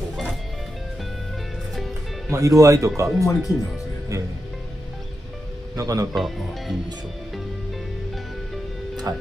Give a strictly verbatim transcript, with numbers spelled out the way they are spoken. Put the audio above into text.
うかな。まあ色合いとか。ほんまに金なんですね。ええ、なかなかいいでしょう。はい。